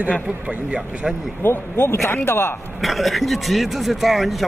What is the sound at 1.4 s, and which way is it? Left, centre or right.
A man's voice, left.